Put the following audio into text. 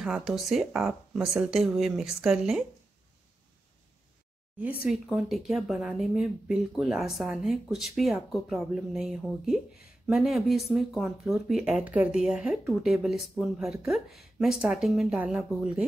हाथों से आप मसलते हुए मिक्स कर लें। ये स्वीट कॉर्न टिकिया बनाने में बिल्कुल आसान है, कुछ भी आपको प्रॉब्लम नहीं होगी। मैंने अभी इसमें कॉर्नफ्लोर भी ऐड कर दिया है 2 टेबल स्पून भरकर। मैं स्टार्टिंग में डालना भूल गई।